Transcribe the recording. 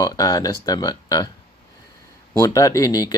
Äänestämättä. Mun tätini.